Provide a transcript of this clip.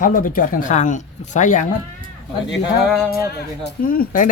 ขับรถไปจอดข้างๆ สายยางมา สวัสดีครับ สวัสดีครับ ไป